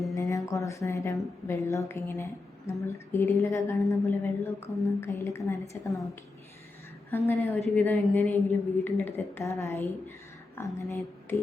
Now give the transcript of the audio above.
പിന്നെ ഞാൻ കുറച്ച് നേരം വെള്ളമൊക്കെ ഇങ്ങനെ നമ്മൾ വീഡിയോയിലൊക്കെ കാണുന്ന പോലെ വെള്ളമൊക്കെ ഒന്ന് കയ്യിലൊക്കെ നനച്ചൊക്കെ നോക്കി. അങ്ങനെ ഒരുവിധം എങ്ങനെയെങ്കിലും വീടിന്റെ അടുത്ത് എത്താറായി. അങ്ങനെ എത്തി.